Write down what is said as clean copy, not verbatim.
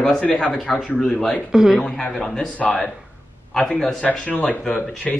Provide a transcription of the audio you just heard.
Let's say they have a couch you really like, but they only have it on this side. I think a sectional, like the Chaise